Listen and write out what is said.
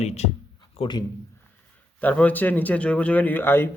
কঠিন। তারপর হচ্ছে নিচে জৈব যৌগের।